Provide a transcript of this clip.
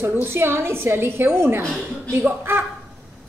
Solución y se elige una. Digo, ah,